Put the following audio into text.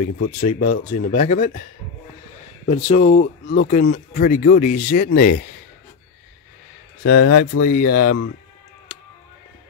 We can put seat belts in the back of it. But it's all looking pretty good. He's sitting there. So hopefully.